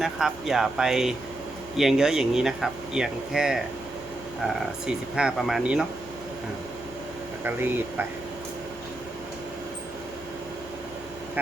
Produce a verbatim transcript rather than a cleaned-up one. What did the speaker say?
นะครับ อย่าไป เอียงเยอะอย่างนี้นะครับ เอียงแค่ สี่สิบห้าประมาณนี้เนาะ แล้วก็รีดไป